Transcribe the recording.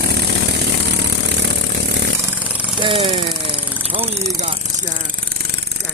ကဲချောင်းရီကရှမ်း။